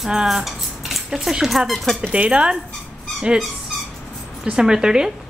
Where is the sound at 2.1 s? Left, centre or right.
Right.